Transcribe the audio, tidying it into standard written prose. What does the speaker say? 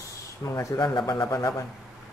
Menghasilkan 888.